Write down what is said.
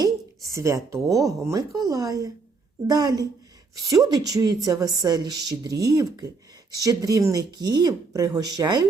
Святого Миколая. Далі. Всюди чуються веселі щедрівки, щедрівників пригощають.